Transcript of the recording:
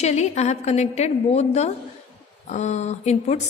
Initially, I have connected both the inputs.